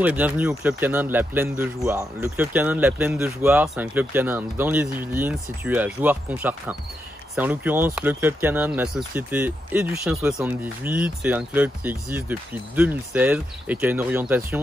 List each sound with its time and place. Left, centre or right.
0.0 s speech: centre